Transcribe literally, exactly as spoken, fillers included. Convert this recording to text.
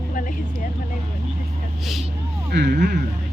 Malaysian, Malay. Mm.